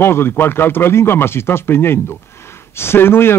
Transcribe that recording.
Di qualche altra lingua, ma si sta spegnendo. Se noi